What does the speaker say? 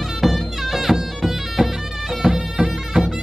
(no speech)